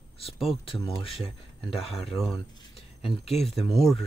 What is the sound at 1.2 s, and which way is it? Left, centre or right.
Speech, centre.